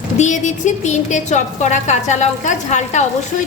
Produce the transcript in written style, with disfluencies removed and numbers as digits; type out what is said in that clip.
দিয়ে দিচ্ছি 3টে চপ করা কাঁচা লঙ্কা। ঝালটা অবশ্যই